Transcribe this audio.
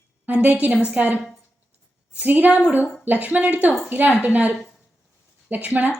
అందరికీ నమస్కారం. శ్రీరాముడు లక్ష్మణుడితో ఇలా అంటున్నారు. లక్ష్మణ,